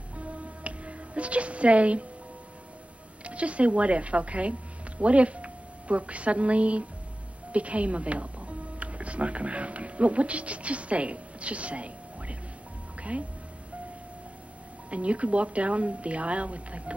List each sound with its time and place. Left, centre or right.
0.2 s music: right
3.3 s speech: right
14.9 s speech: right